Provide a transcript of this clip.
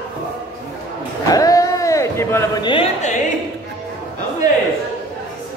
Ei, que bola bonita, hein? Vamos ver.